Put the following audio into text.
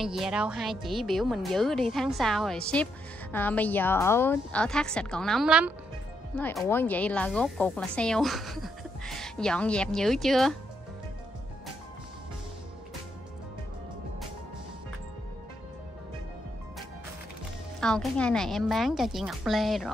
Về đâu hai chỉ biểu mình giữ đi tháng sau rồi ship. Bây giờ ở Texas còn nóng lắm. Nói ủa vậy là rốt cuộc là sale dọn dẹp dữ chưa? Ồ, cái cây này em bán cho chị Ngọc Lê rồi.